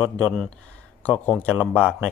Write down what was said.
รถยนต์ ก็คงจะลำบากนะ